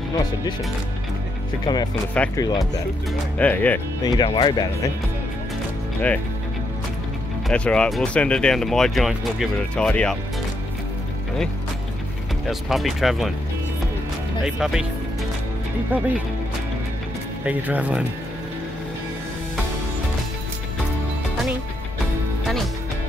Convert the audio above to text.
Nice addition. Should come out from the factory like that. Yeah. Then you don't worry about it then. Yeah. That's all right. We'll send it down to my joint. We'll give it a tidy up. Hey? How's puppy travelling? Hey, puppy. Hey, puppy. How you travelling? Bunny. Bunny.